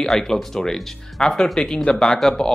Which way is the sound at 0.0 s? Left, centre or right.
Centre.